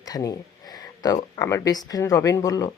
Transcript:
নিয়ে। তো আমার বেস্ট ফ্রেন্ড রবিন বলল,